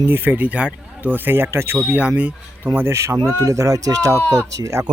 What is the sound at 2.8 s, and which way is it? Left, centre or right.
Speech, right.